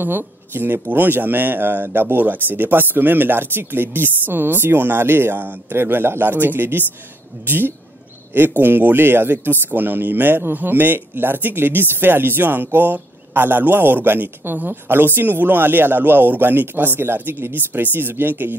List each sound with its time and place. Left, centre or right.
0.0 s speech: right